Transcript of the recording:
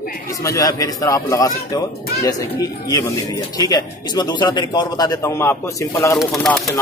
इसमें जो है फिर इस तरह आप लगा सकते हो जैसे कि ये बंधी हुई है, ठीक है। इसमें दूसरा तरीका और बता देता हूँ मैं आपको। सिंपल अगर वो फंदा आपसे ना।